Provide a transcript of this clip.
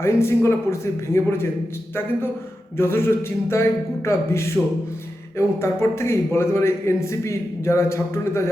আইন শৃঙ্খলা পরিস্থিতি ভেঙে পড়েছে, তা কিন্তু যথেষ্ট চিন্তায় গোটা বিশ্ব। এবং তারপর থেকেই বলা যেতে পারে এনসিপি যারা ছাত্রনেতা।